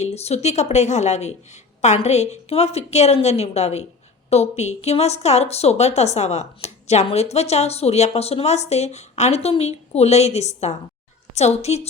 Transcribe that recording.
सुती कपडे घालावे. पांढरे किंवा फिक्के रंग निवडावे. टोपी किंवा स्कार्फ सोबत असावा, ज्यामुळे त्वचा सूर्यापासून वाचते आणि तुम्ही कूलही दिसता. चौथी.